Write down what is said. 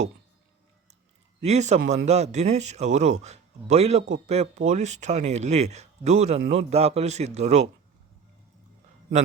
ಈ ಸಂಬಂಧ ದಿನೇಶ್ ಅವರು ಬೈಲಕುಪ್ಪೆ ಪೊಲೀಸ್ ಠಾಣೆಯಲ್ಲಿ ದೂರನ್ನು ದಾಖಲಿಸಿದ್ದರು.